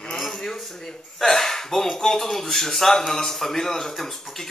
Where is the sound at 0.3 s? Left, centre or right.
Centre.